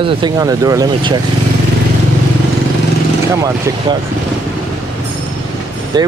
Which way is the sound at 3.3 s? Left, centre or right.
Centre.